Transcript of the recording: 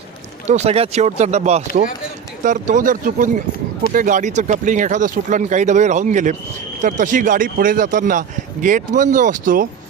तो सगळ्यात शेवटचा डबा असतो. तर तो जर चुकून कुठे गाडीचं कपलिंग एखादं सुटलं आणि काही डबे राहून गेले, तर तशी गाडी पुढे जाताना गेटमन जो असतो.